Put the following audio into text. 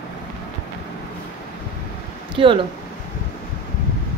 কি হলো?